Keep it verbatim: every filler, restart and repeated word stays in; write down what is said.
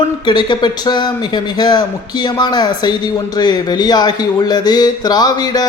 கிடைக்கப்பெற்ற மிக மிக முக்கியமான செய்தி ஒன்று வெளியாகி உள்ளது. திராவிட.